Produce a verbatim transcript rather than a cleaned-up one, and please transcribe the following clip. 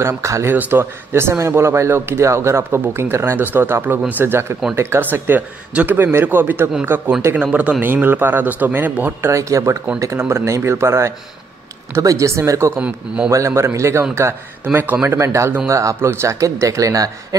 खाली है दोस्तों। जैसे मैंने बोला भाई लोग कि अगर आपको बुकिंग करना है दोस्तों तो आप लोग उनसे जाके कांटेक्ट कर सकते हो, जो कि भाई मेरे को अभी तक उनका कॉन्टैक्ट नंबर तो नहीं मिल पा रहा दोस्तों। मैंने बहुत ट्राई किया but contact number नहीं मिल पा रहा है। तो भाई जैसे मेरे को मोबाइल नंबर मिलेगा उनका तो मैं कमेंट में डाल दूंगा, आप लोग जाके देख लेना।